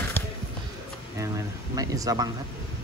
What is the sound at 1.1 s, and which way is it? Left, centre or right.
Speech, centre.